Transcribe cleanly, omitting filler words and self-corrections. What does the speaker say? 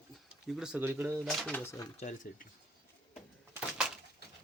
इकडं सगळीकडं दाखवलं असं चारी साईडला.